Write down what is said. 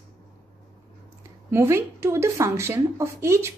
Moving to the function of each